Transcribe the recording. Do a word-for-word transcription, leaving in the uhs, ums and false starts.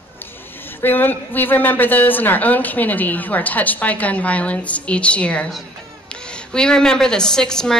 We, rem- we remember those in our own community who are touched by gun violence each year. We remember the six murders.